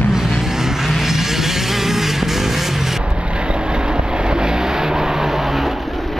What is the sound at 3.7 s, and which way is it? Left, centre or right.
Vehicle, centre.